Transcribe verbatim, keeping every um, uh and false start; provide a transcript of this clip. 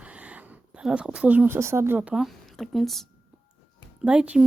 Teraz otworzymy sobie Stardropa. Tak więc dajcie mi.